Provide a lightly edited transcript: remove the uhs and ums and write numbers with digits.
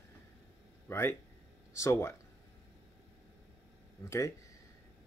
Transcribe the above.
Right? So what? Okay?